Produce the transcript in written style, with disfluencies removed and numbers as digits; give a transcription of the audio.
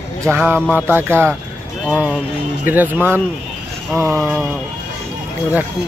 जहां माता का विराजमान।